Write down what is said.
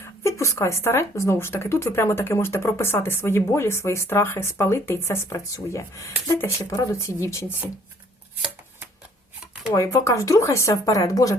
Відпускай старе, знову ж таки, тут ви прямо таки можете прописати свої болі, свої страхи, спалити, і це спрацює. Дайте ще пораду цій дівчинці. Ой, бо кажуть, рухайся вперед, Боже.